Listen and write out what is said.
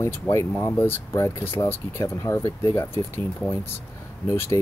White Mambas, Brad Keselowski, Kevin Harvick, they got 15 points. No Stay